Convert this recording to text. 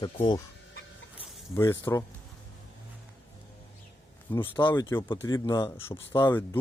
Ковш швидко. Ну, ставити його потрібно, щоб ставити.